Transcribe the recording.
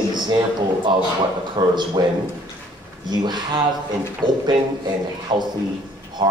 Example of what occurs when you have an open and healthy heart.